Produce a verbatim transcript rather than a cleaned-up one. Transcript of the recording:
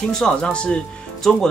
听说好像是中国。